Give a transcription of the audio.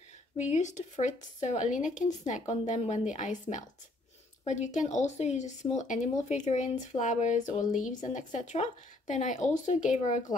We used fruits so Alynna can snack on them when the ice melts. But you can also use small animal figurines, flowers, or leaves and etc. Then I also gave her a